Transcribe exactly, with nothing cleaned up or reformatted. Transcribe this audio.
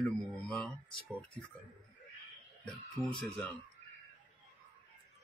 Le mouvement sportif camerounais dans tous ses angles.